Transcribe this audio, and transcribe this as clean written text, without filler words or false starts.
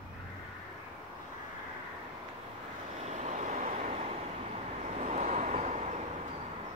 (no speech)